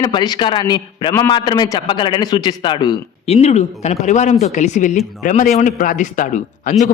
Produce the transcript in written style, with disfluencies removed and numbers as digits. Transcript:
పరిష్కారాన్ని బ్రహ్మ మాత్రమే చెప్పగలడని సూచిస్తాడు. ఇంద్రుడు తన పరివారంతో కలిసి వెళ్లి బ్రహ్మదేవుని ప్రార్థిస్తాడు. అందుకు